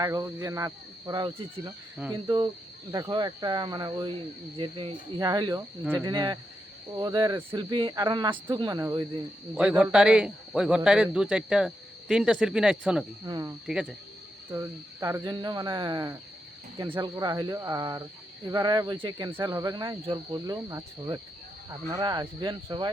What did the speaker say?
রাগ হবে যে নাচ করা উচিত ছিল। কিন্তু দেখো একটা মানে ওই যেটি ইহা হইলো, যেখানে ওদের শিল্পী আরো নাচতুক, মানে ওই দিন ওই ঘরটারই দু চারটা তিনটা শিল্পী নাচছ নাকি, ঠিক আছে। তো তার জন্য মানে ক্যান্সেল করা হইলো। আর এবারে বলছে ক্যান্সেল হবে না, জল পড়লেও নাচ হবে, আপনারা আসবেন সবাই।